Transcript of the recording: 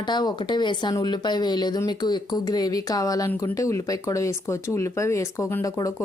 ఒకటే వేసాను, ఉల్లిపాయ వేయలేదు. మీకు ఎక్కువ గ్రేవీ కావాలనుకుంటే ఉల్లిపాయ కూడా వేసుకోవచ్చు. ఉల్లిపాయ వేసుకోకుండా కూడా.